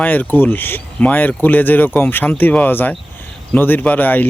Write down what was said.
মায়ের কুলে যেরকম শান্তি পাওয়া যায়, নদীর পাড়ে আইলে।